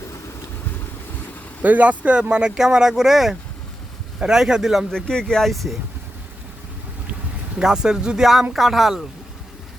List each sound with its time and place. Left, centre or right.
1.6 s speech: right; by 4.9 s centre
4.9 s speech: centre
5.5 s speech: centre
7.6 s speech: centre